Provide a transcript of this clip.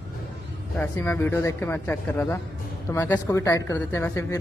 तो ऐसे ही मैं वीडियो देख के मैं चेक कर रहा था, तो मैं क्या इसको भी टाइट कर देते हैं। वैसे फिर।